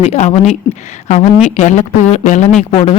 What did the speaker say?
అవని వెళ్ళనీకపోవడమే.